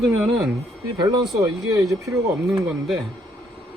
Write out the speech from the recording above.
뜯으면은 이 balancer 이게 이제 필요가 없는 건데.